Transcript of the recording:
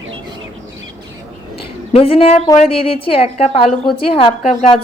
ভেজে নেওয়ার পরে দিয়ে দিচ্ছি 1 কাপ আলু কুচি, হাফ কাপ গাজর।